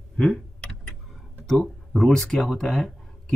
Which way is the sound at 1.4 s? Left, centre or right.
Centre.